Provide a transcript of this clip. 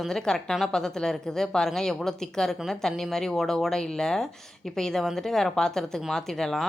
வந்துட்டு கரெக்டான பதத்தில் இருக்குது. பாருங்கள் எவ்வளோ திக்காக இருக்குன்னு, தண்ணி மாதிரி ஓட ஓட இல்லை. இப்போ இதை வந்துட்டு வேறு பாத்திரத்துக்கு மாற்றிடலாம்.